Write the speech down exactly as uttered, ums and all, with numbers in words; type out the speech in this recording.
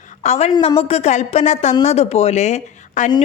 അവൻ നമുക്ക് കൽപ്പന തന്നതുപോലെ.